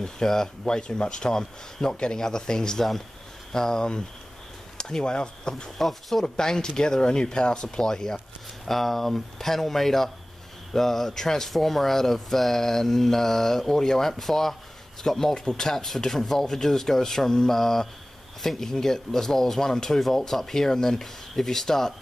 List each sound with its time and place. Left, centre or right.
0.0 s speech: centre
5.8 s speech: centre
6.2 s speech: centre
8.6 s speech: centre